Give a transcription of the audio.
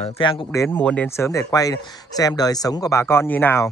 Pheng cũng muốn đến sớm để quay xem đời sống của bà con như nào.